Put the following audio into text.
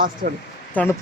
തണുപ്പ്.